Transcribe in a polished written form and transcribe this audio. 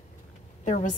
There was